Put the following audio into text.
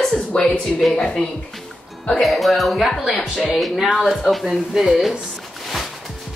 This is way too big, I think. Okay, well, we got the lampshade. Now let's open this.